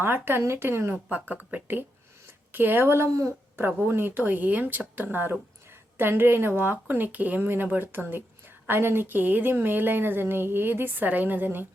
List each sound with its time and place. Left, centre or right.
0.0 s speech: right
1.1 s speech: right
3.8 s speech: right